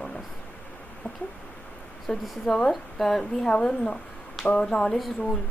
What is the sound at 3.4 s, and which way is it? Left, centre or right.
A woman's voice, centre.